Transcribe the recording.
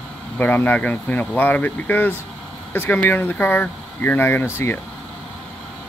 But I'm not going to clean up a lot of it because it's going to be under the car. You're not going to see it.